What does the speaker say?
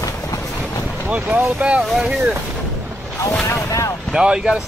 What it's all about right here. I want out now. No, you got to.